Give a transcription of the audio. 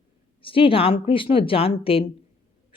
শ্রীরামকৃষ্ণ জানতেন।